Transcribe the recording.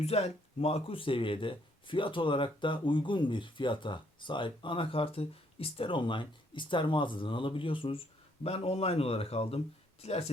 Güzel, makul seviyede, fiyat olarak da uygun bir fiyata sahip anakartı ister online ister mağazadan alabiliyorsunuz. Ben online olarak aldım. Dilerseniz